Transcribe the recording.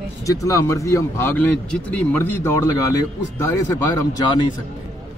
जितना मर्जी हम भाग लें, जितनी मर्जी दौड़ लगा लें, उस दायरे से बाहर हम जा नहीं सकते।